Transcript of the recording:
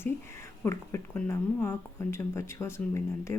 ఉడకపెట్టుకుందాము. ఆకు కొంచెం పచ్చివాసన పోయిందంటే.